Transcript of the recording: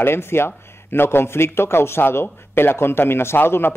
Valencia no conflicto causado pela contaminación dunha.